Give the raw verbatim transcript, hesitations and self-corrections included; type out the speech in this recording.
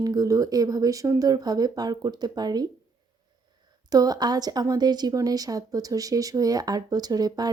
দিনগুলো এভাবে সুন্দরভাবে পার করতে পারি। তো আজ আমাদের জীবনে সাত বছর শেষ হয়ে আট বছরে পা।